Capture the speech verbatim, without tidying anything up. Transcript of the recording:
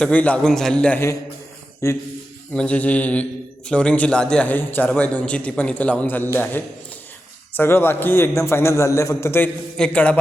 सगळी लागून झालेली आहे. ही म्हणजे जी फ्लोरिंगची लादी आहे चार बाय दोनची, ती पण इथे लावून झालेली आहे. सगळं बाकी एकदम फायनल झालेलं आहे. फक्त ते एक कडा.